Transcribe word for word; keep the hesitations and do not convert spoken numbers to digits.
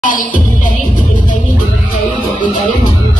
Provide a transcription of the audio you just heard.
Chicken curry, chicken fry, chicken fry, chicken curry, mutton.